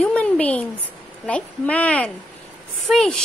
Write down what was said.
Human beings like man, fish.